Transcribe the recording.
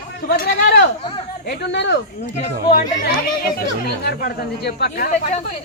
సుభద్ర గారు ఎటున్నారు? చెప్పు అంటే కంగారు పడుతుంది, చెప్పక్క.